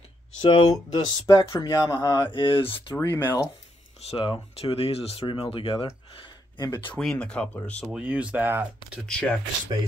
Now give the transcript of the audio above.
So the spec from Yamaha is 3 mil. So two of these is 3 mil together in between the couplers. So we'll use that to check space.